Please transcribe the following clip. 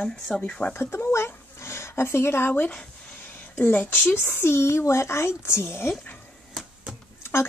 So before I put them away, I figured I would let you see what I did. Okay.